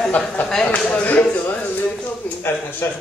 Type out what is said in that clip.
Hij moet het maar weten hoor, dat weet ik ook niet. En zij.